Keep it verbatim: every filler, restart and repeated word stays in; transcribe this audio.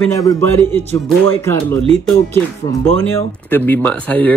Everybody, it's your boy Carlo Lito Kid from Borneo. Demi mak saya.